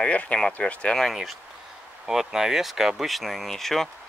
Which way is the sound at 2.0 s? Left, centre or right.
Centre.